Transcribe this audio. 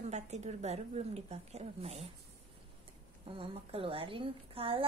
Tempat tidur baru belum dipakai loh, Mbak ya. Mama keluarin. Kalau